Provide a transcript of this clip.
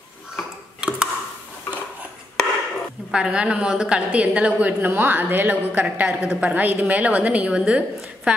பாருங்கள், நம்ம வந்து கழுத்து எந்த அளவுக்கு வெட்டணுமோ அதே அளவுக்கு கரெக்டாக இருக்குது பாருங்கள். இது மேலே வந்து நீங்கள் வந்து